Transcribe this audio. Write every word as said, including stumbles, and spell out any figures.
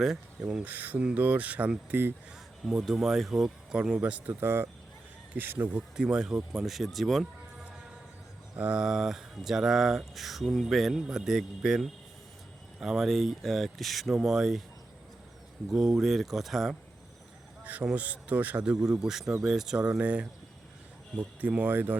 এবং সুন্দর শান্তি মধুময় হোক, কর্মব্যস্ততা কৃষ্ণ ভক্তিময় হোক মানুষের জীবন। যারা শুনবেন বা দেখবেন আমার এই কৃষ্ণময় গৌরের কথা, সমস্ত সাধুগুরু বৈষ্ণবের চরণে ভক্তিময়।